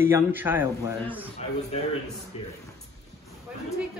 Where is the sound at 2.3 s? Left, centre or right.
Left.